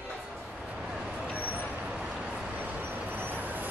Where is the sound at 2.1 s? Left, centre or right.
Centre.